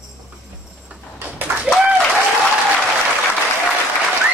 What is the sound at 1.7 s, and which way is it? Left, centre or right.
Applause, centre.